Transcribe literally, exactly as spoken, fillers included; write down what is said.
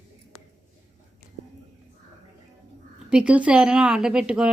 Pickles ఎవరైనా order పెట్టుకోవాలి.